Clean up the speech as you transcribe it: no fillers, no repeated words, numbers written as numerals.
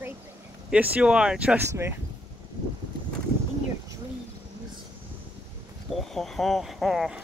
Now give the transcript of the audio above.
Yes, you are. Trust me. In your dreams. Oh, ho, ho, ho.